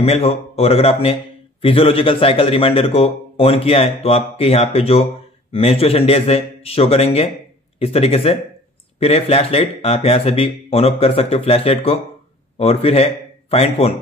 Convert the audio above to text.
Female हो और अगर आपने physiological cycle reminder को ऑन किया है तो आपके यहाँ पे जो मेंस्ट्रुएशन डेज है शो करेंगे इस तरीके से। फिर है फ्लैश लाइट, आप यहाँ से भी ऑन ऑफ कर सकते हो फ्लैश लाइट को। और फिर है फाइंड फोन।